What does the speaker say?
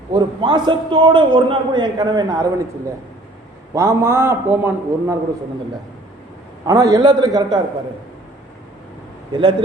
ஒரு பாசத்தோட ஒரு நாள் கூட என் கணவன் என்னை அரவணைச்சில்லை, வாமா போமான்னு ஒரு நாள் கூட சொன்னதில்லை. ஆனால் எல்லாத்துலேயும் கரெக்டாக இருப்பார், எல்லாத்துலேயும்.